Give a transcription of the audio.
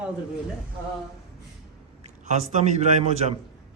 Kaldır böyle. Hasta mı İbrahim hocam?